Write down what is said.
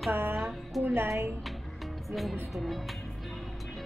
Ka kulay yung gusto mo.